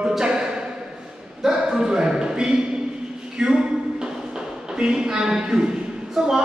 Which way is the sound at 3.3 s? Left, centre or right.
Right.